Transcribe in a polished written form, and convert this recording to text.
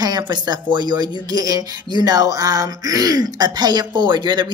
Paying for stuff for you, or you getting, you know, a pay it forward. You're the